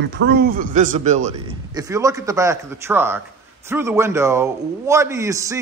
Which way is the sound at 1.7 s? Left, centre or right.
Centre.